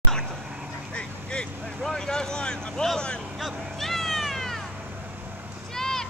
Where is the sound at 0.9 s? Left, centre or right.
Left.